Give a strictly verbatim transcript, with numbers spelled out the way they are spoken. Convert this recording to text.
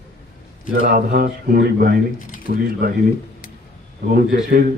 যারা আধা সামরিক বাহিনী, পুলিশ বাহিনী এবং দেশের।